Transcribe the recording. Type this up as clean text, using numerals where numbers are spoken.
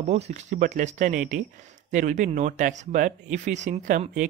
Above 60 but less than 80, there will be no tax. But if his income